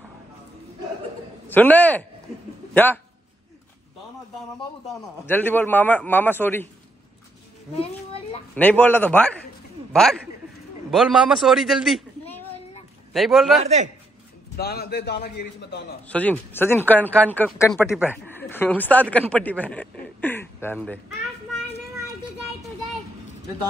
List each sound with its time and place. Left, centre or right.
1.5 s a man's voice: centre
5.0 s speech: centre
7.8 s a sound: centre
8.5 s speech: centre
10.9 s speech: centre
13.1 s speech: centre
14.6 s a man's voice: left
16.1 s speech: centre